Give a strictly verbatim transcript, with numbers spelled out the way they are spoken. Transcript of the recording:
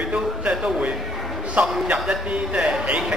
都即係都會滲入一啲即係喜劇。